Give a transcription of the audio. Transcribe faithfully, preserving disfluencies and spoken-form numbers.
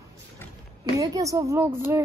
ये कैसा व्लॉग है?